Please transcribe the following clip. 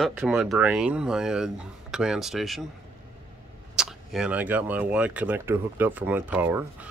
Up to my brain, my command station, and I got my Y connector hooked up for my power.